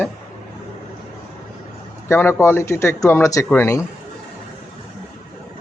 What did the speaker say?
Camera কোয়ালিটিটা একটু আমরা চেক করে নিই।